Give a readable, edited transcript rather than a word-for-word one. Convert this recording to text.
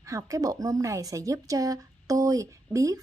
Học cái bộ ngôn này sẽ giúp cho tôi biết.